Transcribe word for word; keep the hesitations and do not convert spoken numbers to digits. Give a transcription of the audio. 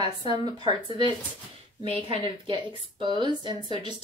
Uh, some parts of it may kind of get exposed, and so just